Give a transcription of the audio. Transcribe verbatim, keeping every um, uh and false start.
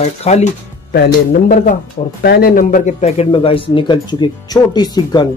है खाली पहले नंबर का, और पहले नंबर के पैकेट में गाइस निकल चुकी छोटी सी गन।